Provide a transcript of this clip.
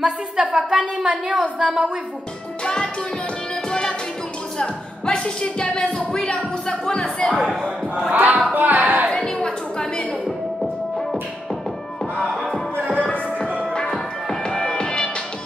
Masista fakani maneo za mawivu. Kupatu nyonino tola vitumbuza. Bashishita benzo kwila kusakona selo. Kupotaka wachoka meno.